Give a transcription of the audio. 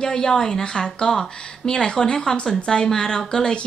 ย่อยๆนะคะ ก็มีหลายคนให้ความสนใจมาเราก็เลยคิด